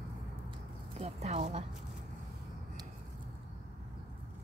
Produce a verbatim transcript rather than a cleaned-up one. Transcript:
เกือบเฒ่าละ